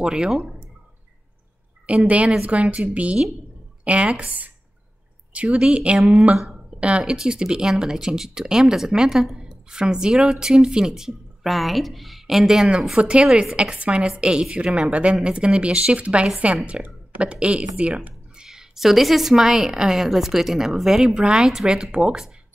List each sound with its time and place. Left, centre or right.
0.0 s speech: centre
1.9 s a woman's voice: right
5.9 s speech: centre
6.8 s a woman's voice: right; by 21.2 s centre
21.2 s speech: centre